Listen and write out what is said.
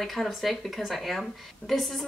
Like kind of sick, because I am. This is